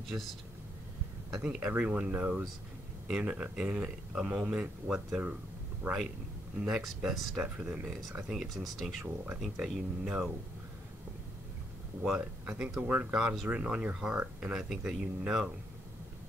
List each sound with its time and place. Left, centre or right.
1.4 s speech: centre
6.6 s speech: centre
7.4 s speech: right
8.3 s speech: centre
8.6 s speech: centre
9.0 s speech: right
12.0 s speech: centre
12.8 s speech: right
13.1 s speech: centre
13.5 s speech: right